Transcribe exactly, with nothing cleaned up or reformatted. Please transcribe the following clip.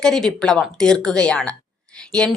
വിപ്ലവം തീർക്കുകയാണ്. എം.